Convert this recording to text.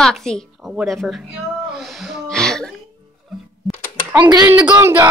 Moxie. Or whatever. I'm getting the gun, guys.